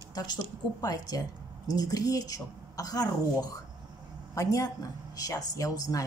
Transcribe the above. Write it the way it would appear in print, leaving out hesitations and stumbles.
Так что покупайте не гречу, а горох. Понятно? Сейчас я узнаю.